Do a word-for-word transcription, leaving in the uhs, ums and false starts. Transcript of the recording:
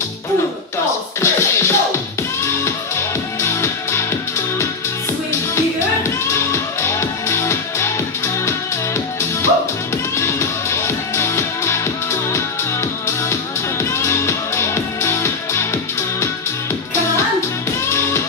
Uno, dos, tres, go. Swing bigger. Woo. Come on.